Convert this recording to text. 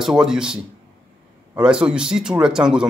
So what do you see? All right, so you see two rectangles on